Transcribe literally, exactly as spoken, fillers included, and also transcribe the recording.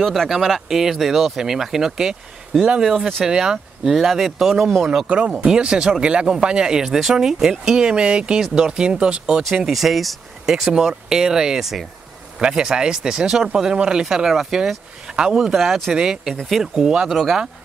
Otra cámara es de doce, me imagino que la de doce será la de tono monocromo. Y el sensor que le acompaña es de Sony, el I M X doscientos ochenta y seis Exmor R S. Gracias a este sensor podremos realizar grabaciones a Ultra H D, es decir, cuatro K.